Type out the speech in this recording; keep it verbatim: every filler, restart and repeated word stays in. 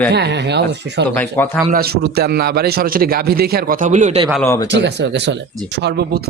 হ্যাঁ হ্যাঁ হ্যাঁ অবশ্যই। তো ভাই কথা আমরা শুরুতে আর না বাড়ি সরাসরি গাভী দেখে আর কথা বলি, ওইটাই ভালো হবে। ঠিক আছে, ওকে চলে। জি, সর্বপ্রথম।